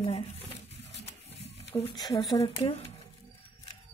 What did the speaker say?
मैं कुछ ऐसा रख के।